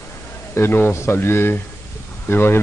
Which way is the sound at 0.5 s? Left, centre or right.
Left.